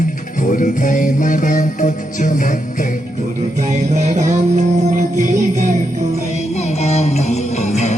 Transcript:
ഒരു തൈ നടാം കൊച്ചുമക്കൾ, ഒരു തൈ നടാം 100 കിളികൾക്കു തൈ നടാം.